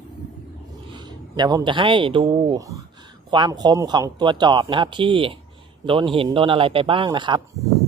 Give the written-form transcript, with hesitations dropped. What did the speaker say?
เดี๋ยวผมจะให้ดู ความคมของตัวจอบนะครับ ที่ โดนหินโดนอะไรไปบ้างนะครับ